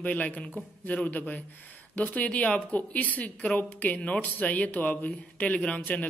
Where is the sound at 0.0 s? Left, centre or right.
Left.